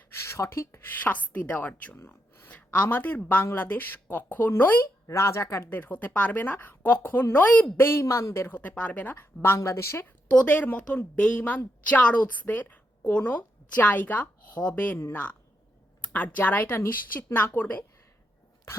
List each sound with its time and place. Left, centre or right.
0.1 s a woman's voice: left
5.0 s a woman's voice: left
5.7 s a woman's voice: left
10.2 s a woman's voice: left
11.3 s a woman's voice: left
14.9 s speech: left
16.1 s a woman's voice: left